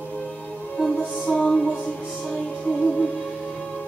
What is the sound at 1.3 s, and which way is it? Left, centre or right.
Music, centre.